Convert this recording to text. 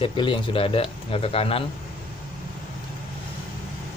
Saya pilih yang sudah ada, tinggal ke kanan.